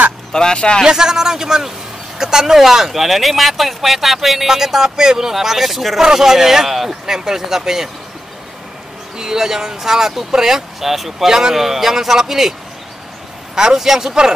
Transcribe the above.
Terasa. Biasa kan orang cuman ketan doang. Nah, ini matang pakai tape ini. Pakai tape bener, pakai super soalnya ya. Nempel sini tapenya. Gila, jangan salah super ya. Saya super. Jangan salah pilih. Harus yang super.